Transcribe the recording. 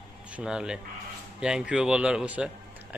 Tushunarli. Yangi kuyov bolalar bo'lsa.